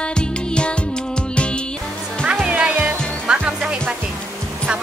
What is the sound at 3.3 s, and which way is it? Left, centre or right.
Music, right.